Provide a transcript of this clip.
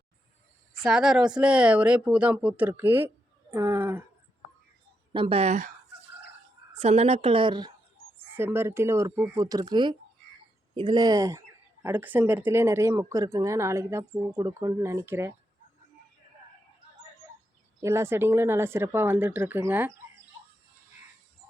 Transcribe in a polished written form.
சாதா ரோஸில் ஒரே பூ தான் பூத்துருக்கு. நம்ம சந்தன கலர் செம்பருத்தியில் ஒரு பூ பூத்துருக்கு. இதில் அடுக்கு செம்பருத்திலே நிறைய மொக்கு இருக்குங்க. நாளைக்கு தான் பூ கொடுக்கும்னு நினைக்கிறேன். எல்லா செடிங்களும் நல்லா சிறப்பாக வந்துட்டுருக்குங்க.